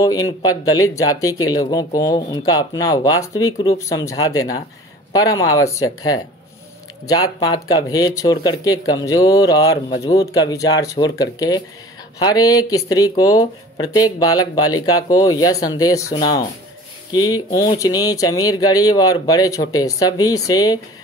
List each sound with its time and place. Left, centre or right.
0.0 s speech: centre
17.6 s speech: centre